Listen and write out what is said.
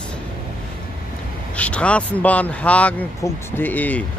Straßenbahnhagen.de.